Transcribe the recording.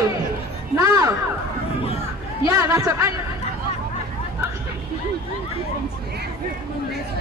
Now, yeah, that's what I.